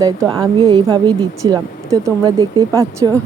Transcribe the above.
দেয়, তো আমিও এইভাবেই দিচ্ছিলাম। তো তোমরা দেখতেই পাচ্ছ।